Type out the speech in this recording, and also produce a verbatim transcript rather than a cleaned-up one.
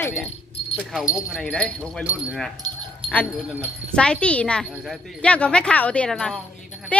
ไปเข่าวงอะไรได้วงวัยรุ่นนี่นะ อัน รุ่นนั่นน่ะ สายตีน่ะ เออใช่ตี เจ้าก็ไปเข่าตีแล้วนะ น้องอีกนะ